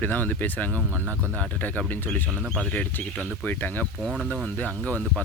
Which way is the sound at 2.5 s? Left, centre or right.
Centre.